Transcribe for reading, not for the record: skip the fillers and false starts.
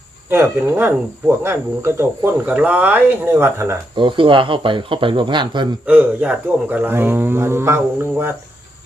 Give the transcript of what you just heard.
เออเป็นงานพวกงานบุญก็เจ้าคนก็หลายในวัดหั่นน่ะ เออคือว่าเข้าไปร่วมงานเพิ่น เออญาติโยมก็หลาย อืม ว่านี่พระองค์หนึงว่า